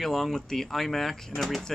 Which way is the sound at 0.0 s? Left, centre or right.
Centre.